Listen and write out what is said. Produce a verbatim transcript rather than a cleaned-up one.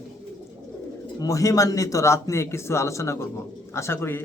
মহিমান্বিত রাত নিয়ে কিছু আলোচনা করব। আশা করি।